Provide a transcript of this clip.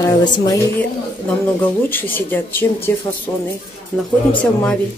Понравилось. Мои намного лучше сидят, чем те фасоны. Находимся в Мави.